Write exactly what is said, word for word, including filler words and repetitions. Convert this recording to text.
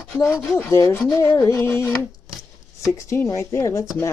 Load, load. There's Mary. sixteen right there. Let's match.